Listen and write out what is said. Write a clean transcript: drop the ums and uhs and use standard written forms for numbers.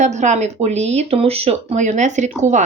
Грамів олії, тому що майонез рідкуватий.